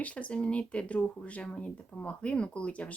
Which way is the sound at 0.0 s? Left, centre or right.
Left.